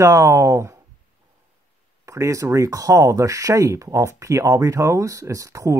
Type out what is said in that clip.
So please recall the shape of p orbitals. It's two